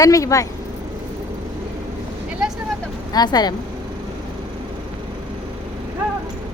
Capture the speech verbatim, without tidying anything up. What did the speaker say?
మీకు బాయ్. సరే అమ్మ.